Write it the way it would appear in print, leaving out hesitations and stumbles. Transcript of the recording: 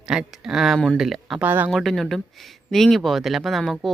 ആ മുണ്ടിൽ. അപ്പോൾ അത് അങ്ങോട്ടും ഇങ്ങോട്ടും നീങ്ങി പോകത്തില്ല. അപ്പോൾ നമുക്ക്.